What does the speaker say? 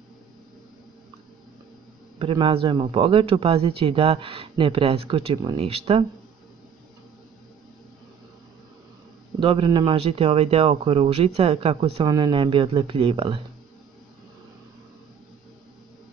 Premazujemo pogaču pazeći da ne preskočimo ništa. Dobro namažite ovaj deo oko ružica kako se one ne bi odlepljivale.